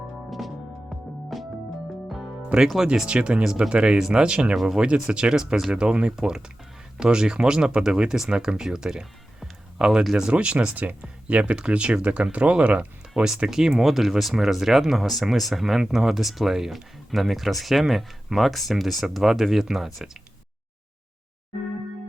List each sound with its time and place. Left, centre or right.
0.3 s music: centre
2.7 s speech: centre
13.5 s speech: centre